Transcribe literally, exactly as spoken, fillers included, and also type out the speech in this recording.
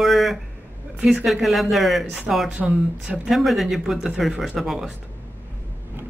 Fiscal calendar starts on September, then you put the thirty-first of August.